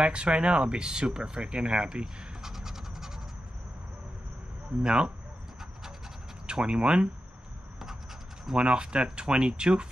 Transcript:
X right now, I'll be super freaking happy. No. 21. One off that 22.